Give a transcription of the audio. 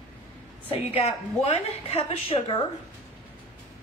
So you got 1 cup of sugar.